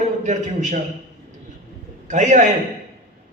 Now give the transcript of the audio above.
विद्यार्थी हुशार काही आहेत.